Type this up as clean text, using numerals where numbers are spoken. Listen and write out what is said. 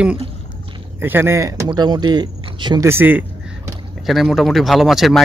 এখানে মোটামুটি শুনতেছি এখানে মোটামুটি ভালো মাছের।